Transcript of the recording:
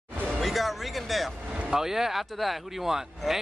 We got Rigondeaux. Oh yeah? After that, who do you want?